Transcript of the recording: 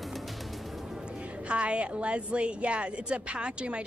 Hi, Leslie. Yeah, it's a packed room. I